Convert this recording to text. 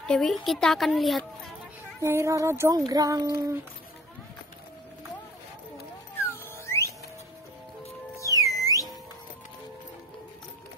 Dewi, kita akan lihat Nyai Roro Jonggrang.